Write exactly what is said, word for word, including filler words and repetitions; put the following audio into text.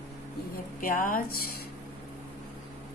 ये है प्याज।